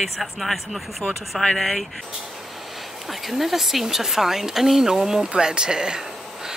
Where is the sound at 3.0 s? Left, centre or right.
Centre.